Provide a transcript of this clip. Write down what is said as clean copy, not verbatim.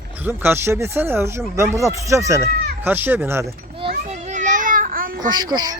Kuzum karşıya binsene yavrucuğum. Ben buradan tutacağım seni. Karşıya bin hadi. Burası böyle ya. Koş koş.